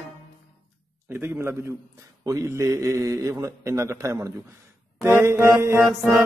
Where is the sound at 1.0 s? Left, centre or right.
Right.